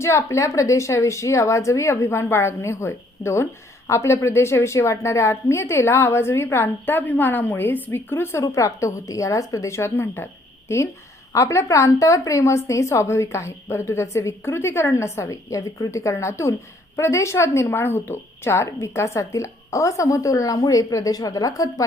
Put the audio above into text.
आपल्या प्रदेशाविषयी अवाजवी अभिमान बाळगणे होय. 2. आपल्या प्रदेशाविषयी वाटणाऱ्या आत्मीयतेला अवाजवी प्रांताभिमानामुळे विकृत स्वरूप प्राप्त होते, यालाच प्रदेशवाद म्हणतात. 3. आपल्या प्रांतावर प्रेम असणे स्वाभाविक आहे, परंतु त्याचे विकृतीकरण नसावे. या विकृतीकरणातून प्रदेशवाद निर्माण होतो. 4. विकासातील असमतोलनामुळे प्रदेशवादाला खतपाणी.